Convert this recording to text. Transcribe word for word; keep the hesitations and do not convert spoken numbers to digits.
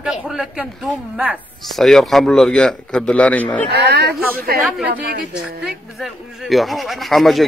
Qurilayotgan dom emas. Sayyor qabullarga kirdilaringmi? Hamma joyga chiqdik bizlar уже. Yo'q, hamma joy.